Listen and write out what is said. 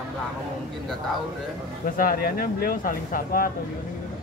Lama mungkin nggak tahu deh. Kesehariannya beliau saling sapa atau gimana gitu?